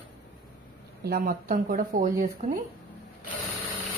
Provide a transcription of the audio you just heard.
ఇలా మొత్తం కూడా ఫోల్డ్ చేసుకుని.